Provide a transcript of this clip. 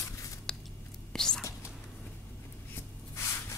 Ça.